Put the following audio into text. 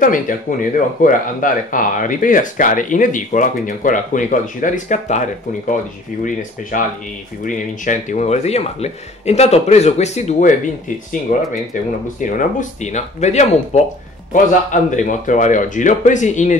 Alcuni li devo ancora andare a ripescare in edicola, quindi ancora alcuni codici da riscattare, alcuni codici, figurine speciali, figurine vincenti, come volete chiamarle. Intanto ho preso questi due vinti singolarmente, una bustina e una bustina. Vediamo un po' cosa andremo a trovare oggi. Li ho presi in